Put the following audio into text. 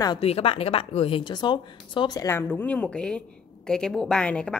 Nào tùy các bạn thì các bạn gửi hình cho shop, shop sẽ làm đúng như một cái bộ bài này các bạn.